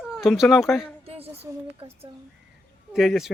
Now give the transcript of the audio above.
तुमचं नाव काय? तेजस्विनी विकास चव्हाण. तेजस्वी.